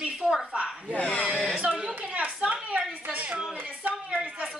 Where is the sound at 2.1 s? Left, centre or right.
Right.